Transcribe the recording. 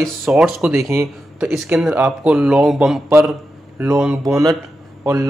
इस शॉर्ट्स को देखें तो इसके अंदर आपको long bumper, long bonnet और।